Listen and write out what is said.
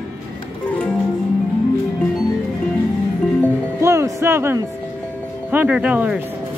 Blue sevens, $100.